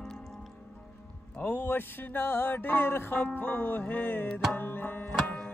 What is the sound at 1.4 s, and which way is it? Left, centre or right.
Music, left.